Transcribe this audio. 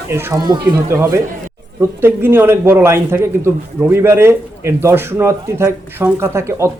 এর সম্মুখীন হতে হবে। প্রত্যেক দিনই অনেক বড় লাইন থাকে, কিন্তু রবিবারে এর দর্শনার্থী সংখ্যা থাকে।